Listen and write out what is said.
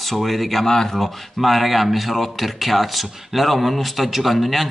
Volete chiamarlo, ma raga, mi sono rotto il cazzo. La Roma non sta giocando neanche.